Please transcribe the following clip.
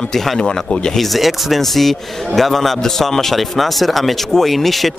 Mtihani wanakuja. His Excellency Governor Abdulswamad Shariff Nassir amechukua initiative.